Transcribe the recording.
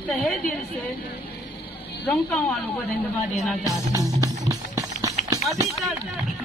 तहे दिल से रोंगतांग वालों को धन्यवाद देना चाहती हूँ। अभी तक।